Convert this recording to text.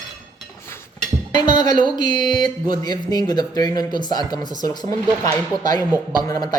Hi mga kalugit! Good evening, good afternoon kung saan ka man sa sulok sa mundo. Kain po tayo, mukbang na naman tayo.